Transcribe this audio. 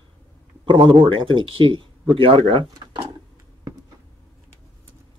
Put him on the board. Anthony Key, rookie autograph.